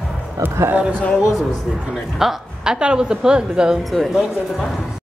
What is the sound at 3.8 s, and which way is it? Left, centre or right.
Speech, centre.